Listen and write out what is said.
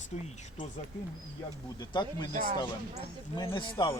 Стоїть, хто за ким і як буде. Так ми не ставимо. Ми не ставимо.